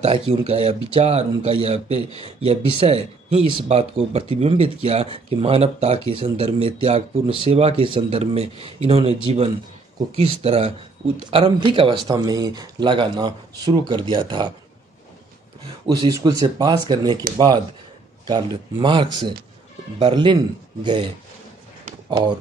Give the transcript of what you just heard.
है कि उनका यह विचार, उनका यह विषय ही इस बात को प्रतिबिंबित किया कि मानवता के संदर्भ में, त्यागपूर्ण सेवा के संदर्भ में इन्होंने जीवन को किस तरह आरंभिक अवस्था में ही लगाना शुरू कर दिया था। उस स्कूल से पास करने के बाद कार्ल मार्क्स बर्लिन गए और।